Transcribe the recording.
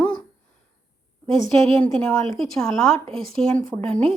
Vegetarian తినే వాళ్ళకి చాలా tasty and food అండి.